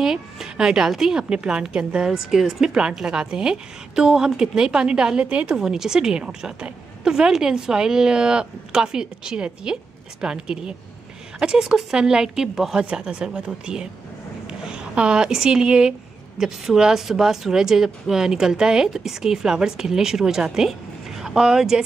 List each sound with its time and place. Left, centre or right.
0.0 s a woman's voice: centre
5.6 s a woman's voice: centre